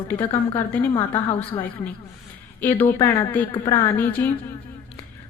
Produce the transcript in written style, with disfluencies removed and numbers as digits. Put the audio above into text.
دا کم کردے نیں، ماتا ہاؤس وائف نیں۔ ایہہ دو بھیناں تے اک بھرا نیں جی۔